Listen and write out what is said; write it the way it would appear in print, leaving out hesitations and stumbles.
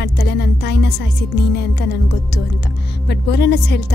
ಮಾಡ್ತಾಳೆ, ನನ್ನ ತಾಯಿನ ಸಾಯಿಸಿದ್ ನೀನೇ ಅಂತ ನನಗೆ ಗೊತ್ತು ಅಂತ. ಬಟ್ ಬೋರನಸ್ ಹೇಳ್ತಾ.